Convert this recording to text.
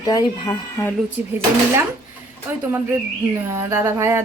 তাই লুচি ভেজে নিলাম। ওই তোমাদের দাদা ভাই আর।